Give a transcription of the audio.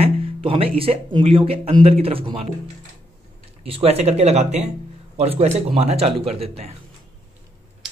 तो हमें इसे उंगलियों के अंदर की तरफ घुमाना, इसको ऐसे करके लगाते हैं और इसको ऐसे घुमाना चालू कर देते हैं।